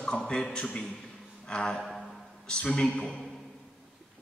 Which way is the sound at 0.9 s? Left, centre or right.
Centre.